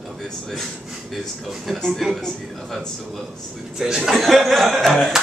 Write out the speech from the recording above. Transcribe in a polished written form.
Obviously, who's called Castellacy. I've had so little sleep. Facial.